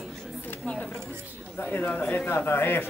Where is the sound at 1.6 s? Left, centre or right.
Left.